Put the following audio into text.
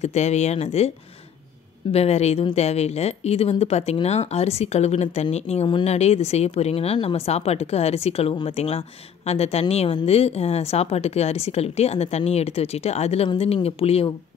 தேவையானது, வேறு எதுவும் தேவையில்லை. இது வந்து பார்த்திங்கன்னா அரிசி கழுவுன தண்ணி. நீங்கள் முன்னாடியே இது செய்ய போகிறீங்கன்னா நம்ம சாப்பாட்டுக்கு அரிசி கழுவுவோம் பார்த்திங்களா, அந்த தண்ணியை வந்து சாப்பாட்டுக்கு அரிசி கழுவிட்டு அந்த தண்ணியை எடுத்து வச்சுட்டு அதில் வந்து நீங்கள் புளியை